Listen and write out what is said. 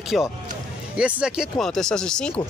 Aqui, ó. E esses aqui é quanto? Essas de 5?